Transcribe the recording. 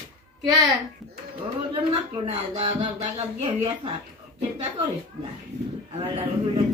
কে? ও না দাদা জায়গা দিয়ে হইয়া থাক, চিন্তা করিস না। আমার।